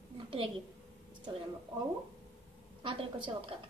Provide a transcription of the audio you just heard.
Na pregib stavljamo ovu, a preko celog kapa.